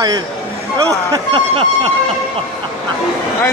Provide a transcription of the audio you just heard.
Ele.